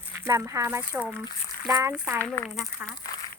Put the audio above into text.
แหม่มพามาชมด้านซ้ายมือนะคะ